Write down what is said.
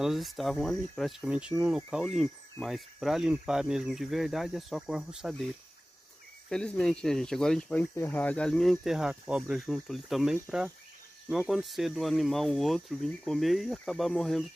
Elas estavam ali praticamente num local limpo, mas para limpar mesmo de verdade é só com a roçadeira. Felizmente, né, gente? Agora a gente vai enterrar a galinha e enterrar a cobra junto ali também, para não acontecer do animal ou outro vir comer e acabar morrendo.